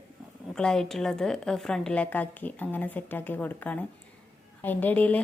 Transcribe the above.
ക്ലായിട്ടുള്ളത് ഫ്രണ്ടിലേക്കാക്കി അങ്ങനെ സെറ്റാക്കി കൊടുക്കുകയാണ്. അതിന്റെ ഇടയിൽ.